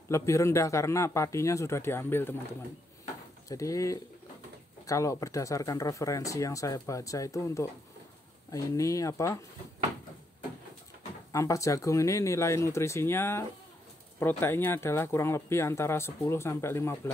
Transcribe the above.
Lebih rendah karena patinya sudah diambil teman-teman. Jadi kalau berdasarkan referensi yang saya baca itu untuk ini apa, ampas jagung ini nilai nutrisinya proteinnya adalah kurang lebih antara 10 sampai 15%